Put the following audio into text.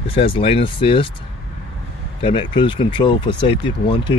This has lane assist, dynamic cruise control for safety, 1, 2,